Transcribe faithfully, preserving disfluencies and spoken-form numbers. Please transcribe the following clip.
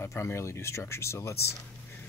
I primarily do structure. So let's